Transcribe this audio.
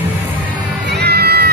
(no speech)